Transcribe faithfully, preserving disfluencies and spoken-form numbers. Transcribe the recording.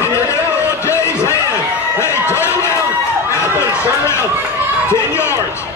You're gonna on Jay's hand. Hey, turn around. Athletes, turn around. ten yards.